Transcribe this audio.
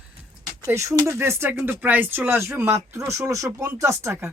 তো এই সুন্দর ড্রেসটা কিন্তু প্রাইস চলে আসবে মাত্র 1650 টাকা।